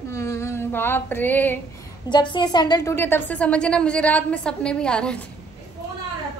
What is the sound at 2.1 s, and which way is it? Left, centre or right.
Speech, centre.